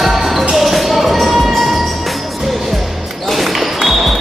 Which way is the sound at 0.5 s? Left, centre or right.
Centre.